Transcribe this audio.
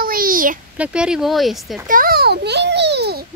Blackberry, wo ist das? Da, Mini.